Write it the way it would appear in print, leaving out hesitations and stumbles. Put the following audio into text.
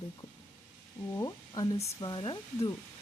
ಓ ಅನುಸ್ವಾರ ದು.